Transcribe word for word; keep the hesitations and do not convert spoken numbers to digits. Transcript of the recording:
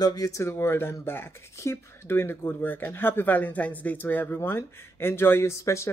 Love you to the world and back. Keep doing the good work, and happy Valentine's Day to everyone. Enjoy your special.